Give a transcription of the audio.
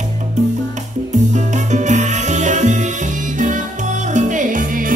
Daría mi vida por tener.